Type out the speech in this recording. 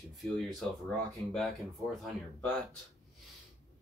You should feel yourself rocking back and forth on your butt.